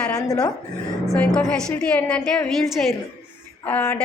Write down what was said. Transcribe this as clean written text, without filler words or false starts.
అందులో. సో ఇంకో ఫెసిలిటీ ఏంటంటే వీల్ చైర్లు.